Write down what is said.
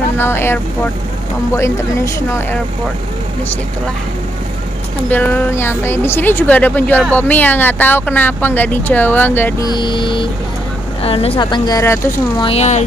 Airport, Lombok International Airport. Disitulah sambil nyantai. Di sini juga ada penjual pop mie ya, nggak tahu kenapa nggak di Jawa, nggak di Nusa Tenggara tuh semuanya.